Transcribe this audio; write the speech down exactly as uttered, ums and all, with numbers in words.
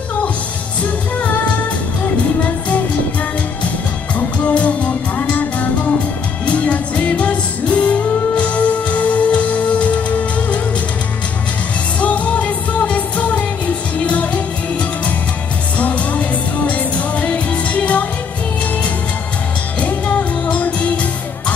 使ってみませんか。心も体も癒せます。それそれそれ道の駅、それそれそれ道の駅、笑顔に。